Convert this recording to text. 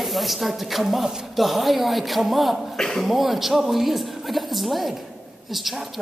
And I start to come up. The higher I come up, the more in trouble he is. I got his leg. Is trapped.